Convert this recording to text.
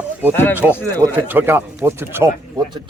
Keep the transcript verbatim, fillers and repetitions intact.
পঁচিশশো পঁচিশশো টাকা, পঁচিশশো পঁচিশ।